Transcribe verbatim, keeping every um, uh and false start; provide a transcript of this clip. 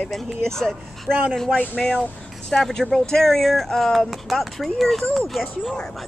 And he is a brown and white male Staffordshire Bull Terrier, um, about three years old. Yes, you are about.